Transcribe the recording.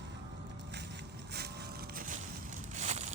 (no speech)